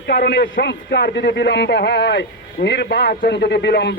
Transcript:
কারণে সংস্কার যদি বিলম্ব হয়, নির্বাচন যদি বিলম্ব।